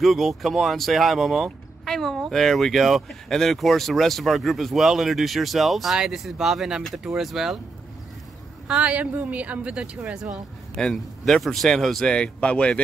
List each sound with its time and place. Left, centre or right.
0.0 s speech: centre
8.6 s speech: right
10.7 s a man's voice: centre
11.2 s speech: centre
12.1 s speech: left